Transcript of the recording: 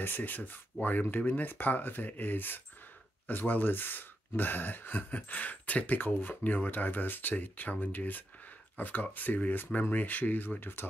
Basis of why I'm doing this. Part of it is, as well as the typical neurodiversity challenges, I've got serious memory issues, which I've talked